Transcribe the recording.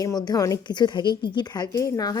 এর মধ্যে অনেক কিছু থাকে, কি কি থাকে না হয়।